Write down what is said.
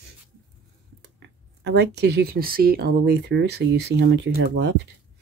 I like because you can see all the way through, so you see how much you have left.